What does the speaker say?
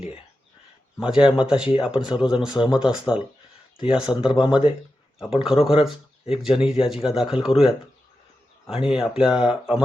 आहे. माझ्या या मताशी आपण सर्वजण सहमत असताल तर या संदर्भामध्ये आपण खरोखरच एक जनहित याचिका दाखल करूयात आणि आपल्या.